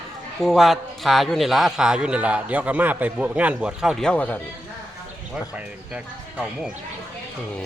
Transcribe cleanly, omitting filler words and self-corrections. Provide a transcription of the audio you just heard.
ผู้ว่าถ่าอยู่นี่ล่ะถ่าอยู่นี่ล่ะเดี๋ยวก็มาไปบวชงานบวชข้าวเดียวว่าซั่น ไว้ไปแต่9 โมง อืม